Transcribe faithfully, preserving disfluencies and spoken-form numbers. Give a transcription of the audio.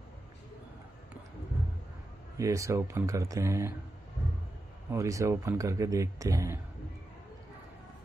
ये इसे ओपन करते हैं और इसे ओपन करके देखते हैं।